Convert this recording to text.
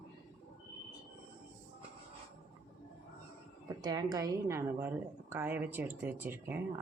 இப்போ தேங்காய் நான் காய வச்சு எடுத்து வச்சுருக்கேன்.